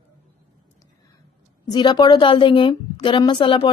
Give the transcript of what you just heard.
ज़ीरा पाउडर डाल देंगे, गरम मसाला पाउडर।